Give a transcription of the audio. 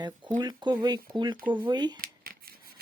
Кульковий, кульковий.